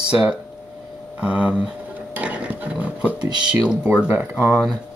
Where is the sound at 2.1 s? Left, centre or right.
Centre.